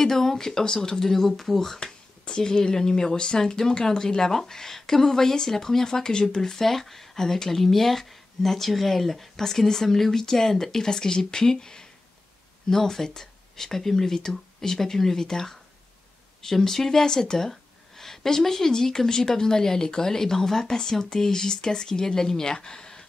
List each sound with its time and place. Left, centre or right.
0.0 s speech: centre
1.8 s speech: left
6.6 s speech: centre
9.4 s speech: centre
17.1 s a sound: centre
18.7 s speech: centre